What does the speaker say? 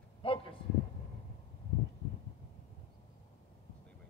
Focus. Stay.